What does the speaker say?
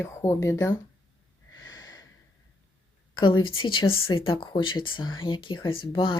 Хобі, да? Коли в ці часи так хочеться якихось бар.